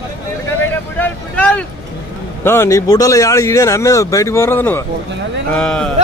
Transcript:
నీ బుడ్డలో యాడ ఈడేనా అమ్మేది? బయటికి పోరదు నువ్వు.